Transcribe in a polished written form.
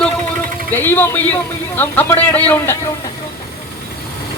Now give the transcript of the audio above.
ദൈവം നമ്മുടെ ഇടയിലുണ്ട്.